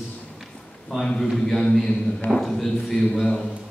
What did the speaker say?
Fine group of young men about to bid farewell.